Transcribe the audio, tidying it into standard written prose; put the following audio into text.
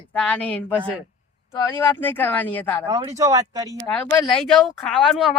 તાની બસ તો આવી વાત નહીં કરવાની હે તારે. આવડી ચો વાત કરી હે? તારે ભાઈ લઈ જવું ખાવાનું.